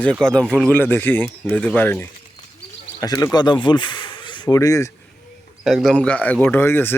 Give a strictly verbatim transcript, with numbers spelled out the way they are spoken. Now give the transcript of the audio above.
যে কদম ফুলগুলো দেখি লইতে পারিনি, আসলে কদম ফুল ফুটে একদম গোটা হয়ে গেছে।